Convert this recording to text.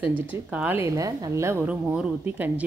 செஞ்சுட்டு காலையில் நல்லா ஒரு மோர் ஊற்றி கஞ்சி.